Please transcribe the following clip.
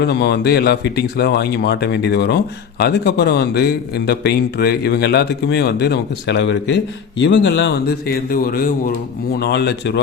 நம்ம வந்து எல்லா ஃபிட்டிங்ஸ்லாம் வாங்கி மாட்ட வேண்டியது வரும். அதுக்கப்புறம் வந்து இந்த பெயிண்ட்ரு இவங்க எல்லாத்துக்குமே வந்து நமக்கு செலவு இருக்குது. இவங்கெல்லாம் வந்து சேர்ந்து ஒரு 3-4 லட்ச ரூபா.